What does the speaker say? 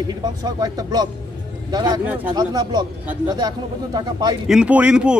হিড়বাঁধ সহ কয়েকটা ব্লক যারা সাধনা ব্লক যাদের এখনো পর্যন্ত টাকা পায়নি। ইন্দপুর।